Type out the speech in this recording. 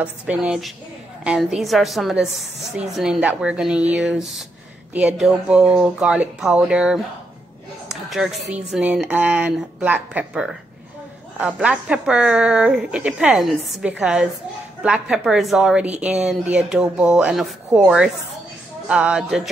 Of spinach, and these are some of the seasoning that we're going to use: the adobo, garlic powder, jerk seasoning, and black pepper. Black pepper, it depends, because black pepper is already in the adobo, and of course the